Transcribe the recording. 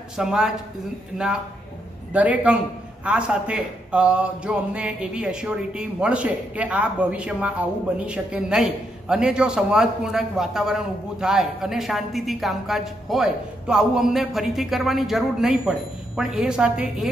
સમાજના દરેક અંગ આ સાથે જો અમને એવી એશ્યોરિટી મળશે કે આ ભવિષ્યમાં આવું બની શકે નહીં અને જો સંવાદપૂર્ણક વાતાવરણ ઊભું થાય અને શાંતિથી કામકાજ હોય તો આવું અમને ફરીથી કરવાની જરૂર નહીં પડે. પણ એ સાથે એ